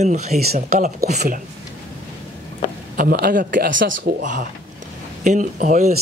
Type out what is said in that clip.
Haysan qalab ku filan ama agabka asaaska u ahaa in hooyada.